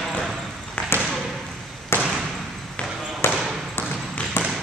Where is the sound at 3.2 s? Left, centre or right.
Left.